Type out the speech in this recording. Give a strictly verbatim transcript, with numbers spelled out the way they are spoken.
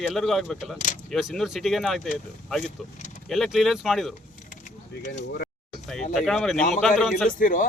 ಎಲ್ಲರಿಗೂ ಆಗಬೇಕಲ್ಲ. ಇವಾಗ ಸಿಂಧೂರು ಸಿಟಿಗೇನೆ ಆಗ್ತಾ ಇತ್ತು ಆಗಿತ್ತು, ಎಲ್ಲ ಕ್ಲಿಯರೆನ್ಸ್ ಮಾಡಿದರು. ಈಗ ತಗೊಂಡ್ರೆ ನಿಮ್ಮ ಮುಖಾಂತರ ಒಂದ್ಸಲ. ನಿಲ್ಲಿಸ್ತಿರೋ?